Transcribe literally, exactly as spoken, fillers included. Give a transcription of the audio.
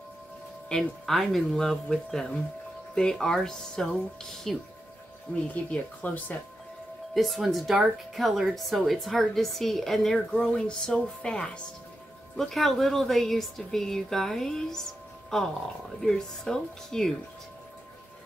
And I'm in love with them. They are so cute. Let me give you a close-up. This one's dark colored, so it's hard to see, and they're growing so fast. Look how little they used to be, you guys. Oh, they're so cute.